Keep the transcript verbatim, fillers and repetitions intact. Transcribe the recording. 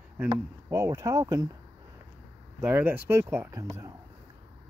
And while we're talking, there that spook light comes on.